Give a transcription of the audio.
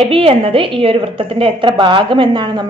AB എന്നത് ഈ ഒരു വൃത്തത്തിന്റെ എത്ര ഭാഗം എന്നാണ് നമ്മൾ